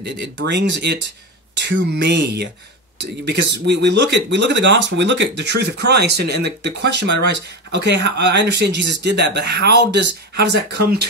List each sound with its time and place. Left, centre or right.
0.0 s speech: right